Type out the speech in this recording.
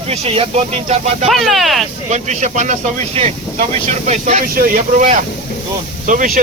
2500, 1, 2, 3, 4, 5, 10, 50. 2500, 50, 2600, 2600 रुपये, 2600, 1 रुपया, 2600.